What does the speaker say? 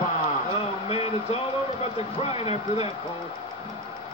Oh, man, it's all over but the crying after that, Cole.